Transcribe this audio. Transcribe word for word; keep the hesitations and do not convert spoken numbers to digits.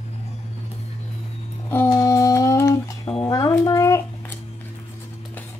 And Walmart.